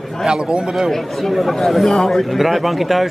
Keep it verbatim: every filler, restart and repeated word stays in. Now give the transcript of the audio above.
Elk onderdeel. Een draaibankje thuis?